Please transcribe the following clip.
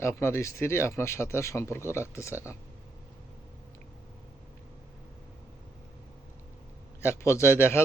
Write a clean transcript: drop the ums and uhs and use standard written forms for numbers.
আপনার স্ত্রী আপনার সাথে আর সম্পর্ক রাখতে চায় না। এক পর্যায়ে দেখা